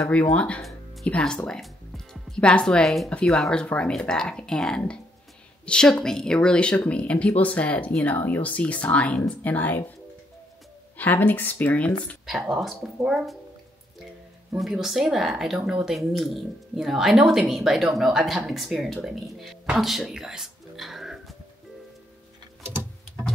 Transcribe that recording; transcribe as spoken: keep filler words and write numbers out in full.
You want. He passed away. He passed away a few hours before I made it back, and it shook me. It really shook me. And people said, you know, you'll see signs, and I've haven't experienced pet loss before. And when people say that, I don't know what they mean. You know, I know what they mean, but I don't know. I haven't experienced what they mean. I'll just show you guys.